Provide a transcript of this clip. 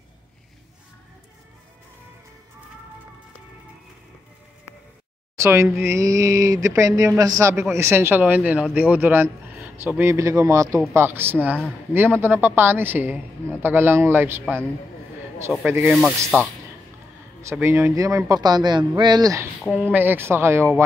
So, hindi, depende yung masasabi kung essential o hindi, no? Deodorant. So, bumibili ko mga 2 packs na. Hindi naman ito napapanis eh. Matagal lang lifespan. So, pwede kayo mag-stock. Sabihin nyo, hindi naman importante yan. Well, kung may extra kayo,